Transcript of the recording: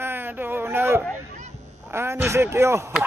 And oh no. And is it? Oh.